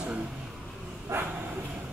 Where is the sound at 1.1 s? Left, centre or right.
Right.